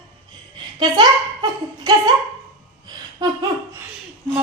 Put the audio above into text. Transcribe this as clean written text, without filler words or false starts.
कसं कसं?